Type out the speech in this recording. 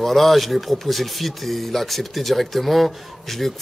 Voilà, je lui ai proposé le feat et il a accepté directement. Je lui ai